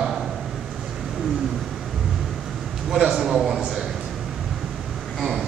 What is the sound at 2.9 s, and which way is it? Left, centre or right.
Speech, centre.